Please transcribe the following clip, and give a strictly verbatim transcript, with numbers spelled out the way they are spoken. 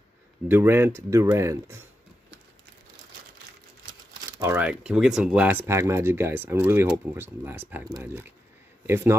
Durant Durant. All right, can we get some last pack magic, guys? I'm really hoping for some last pack magic. If not,